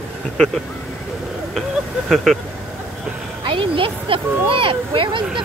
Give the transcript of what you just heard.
I didn't miss the flip. Where was the